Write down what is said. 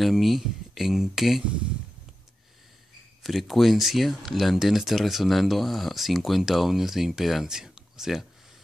A mí en qué frecuencia la antena está resonando a 50 ohmios de impedancia. O sea,